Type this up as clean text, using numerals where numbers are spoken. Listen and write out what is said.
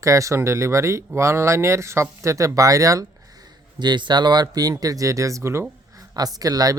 Cash on delivery. অনলাইনের সবচেয়ে viral যে সালোয়ার প্রিন্টের যে ড্রেসগুলো আজকের লাইভে।